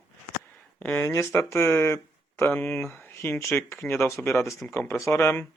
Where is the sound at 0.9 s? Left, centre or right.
Left.